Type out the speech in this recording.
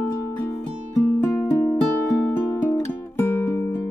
(no speech)